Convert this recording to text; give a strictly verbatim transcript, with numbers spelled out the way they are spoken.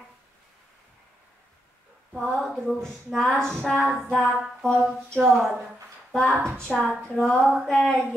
Podróż nasza zakończona, babcia trochę.